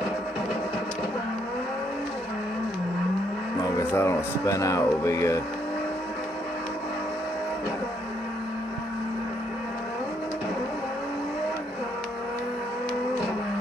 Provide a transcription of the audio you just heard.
As long as I don't spin out, we'll be good.